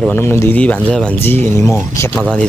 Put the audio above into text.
भनौँ न दिदी भान्जा भान्जी अनि म खेतमा जाँदैछु।